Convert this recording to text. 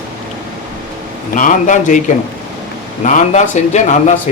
நான் தான் ஜெயிக்கணும், நான் தான் செஞ்சேன், நான் தான்.